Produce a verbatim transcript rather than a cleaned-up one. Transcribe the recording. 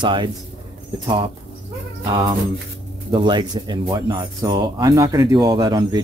Sides, the top, um, the legs and whatnot. So I'm not gonna do all that on video.